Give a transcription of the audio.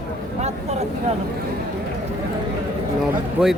90।